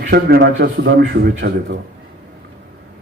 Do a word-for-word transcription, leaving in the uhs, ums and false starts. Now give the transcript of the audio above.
शिक्षक दिनाच्या सुद्धा मी शुभेच्छा देतो.